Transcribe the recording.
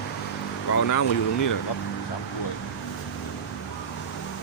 วาล์วน้ำก็อยู่ตรงนี้แหละ ครับสามกล้วย